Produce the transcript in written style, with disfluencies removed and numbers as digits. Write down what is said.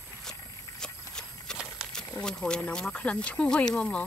អូយហួយអាហ្នឹងមកក្លិនឈ្ងុយមកហ្មង។